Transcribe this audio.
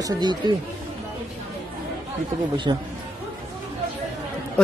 Siya dito eh. Dito pa ba siya?